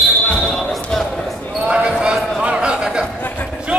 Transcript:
Back up. Back up.